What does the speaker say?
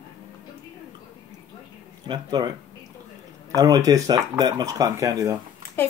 Yeah, it's alright. I don't really taste that much cotton candy though.